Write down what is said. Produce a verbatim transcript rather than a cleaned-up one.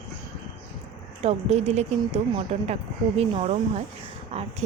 টক দই দিলে কিন্তু মটনটা খুবই নরম হয় আর।